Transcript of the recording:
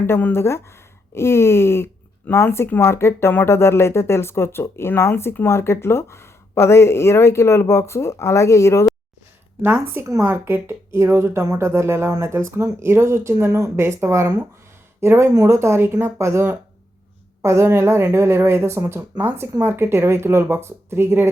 అంటే ముందుగా ఈ నాసిక్ మార్కెట్ టమాటా ధరలు అయితే తెలుసుకోవచ్చు. ఈ నాసిక్ మార్కెట్లో 20 కిలోల బాక్సు, అలాగే ఈరోజు నాసిక్ మార్కెట్ ఈరోజు టమాటా ధరలు ఎలా ఉన్నాయో తెలుసుకుందాం. ఈరోజు వచ్చిందను బేస్తవారము 23వ తారీఖున 10వ నెల 2025 సంవత్సరం. నాసిక్ మార్కెట్ 20 కిలోల బాక్స్ 3 గ్రేడ్.